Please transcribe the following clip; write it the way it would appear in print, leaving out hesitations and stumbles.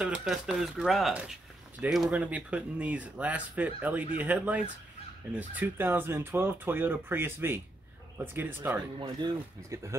Episode of Festo's Garage. Today we're going to be putting these Lasfit LED headlights in this 2012 Toyota Prius V. Let's get it started. What we want to do is get the hood.